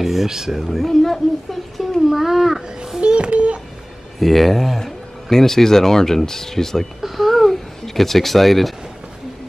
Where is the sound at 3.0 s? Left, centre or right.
Right.